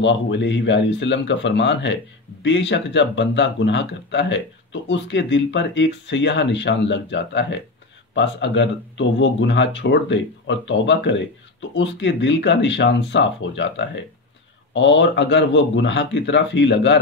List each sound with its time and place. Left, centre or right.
0.0 s speech: left